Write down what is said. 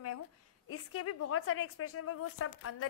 मैं हूँ। इसके भी बहुत सारे एक्सप्रेशन, वो सब अंदर।